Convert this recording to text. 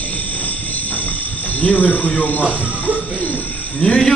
Ні лихо його мати. Ні.